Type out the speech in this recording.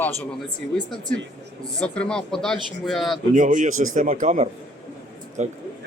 Вражено на цій виставці. Зокрема, в подальшому я У нього є система камер. Так.